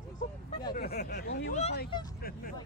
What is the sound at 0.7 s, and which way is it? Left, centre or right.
Speech, left.